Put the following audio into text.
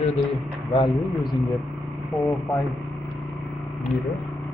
The value using a 405 meter.